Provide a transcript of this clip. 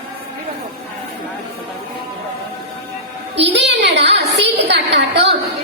இது என்னடா சீட்டு கட்டாட்டம்?